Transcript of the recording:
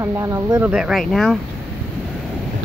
Come down a little bit right now.